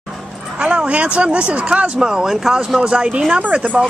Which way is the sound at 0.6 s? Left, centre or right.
Right.